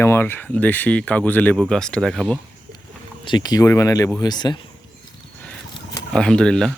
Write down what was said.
আমার দেশি কাগজে লেবু গাছটা দেখাবো যে কী পরিমাণে লেবু হয়েছে। আলহামদুলিল্লাহ।